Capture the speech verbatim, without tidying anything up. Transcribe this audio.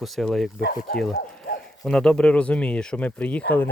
Вкусила, якби хотіла. Вона добре розуміє, що ми приїхали.